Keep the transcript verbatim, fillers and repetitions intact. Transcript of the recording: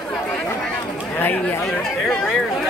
Ay, ay. They're rare.